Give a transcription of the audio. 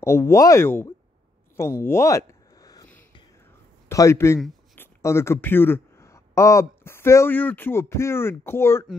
A while? From what? Typing on the computer. Failure to appear in court.